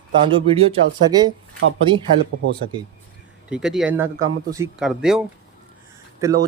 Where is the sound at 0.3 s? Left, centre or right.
Centre.